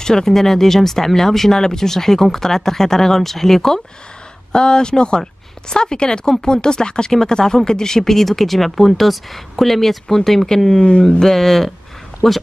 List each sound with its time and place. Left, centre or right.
0.0 s speech: centre
4.5 s speech: left
8.1 s speech: centre
10.8 s speech: left
11.1 s speech: centre